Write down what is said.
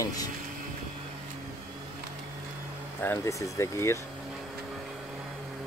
And this is the gear.